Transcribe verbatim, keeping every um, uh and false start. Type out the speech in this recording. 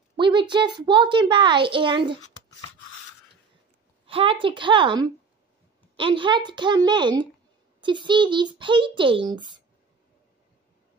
We were just walking by and had to come and had to come in to see these paintings.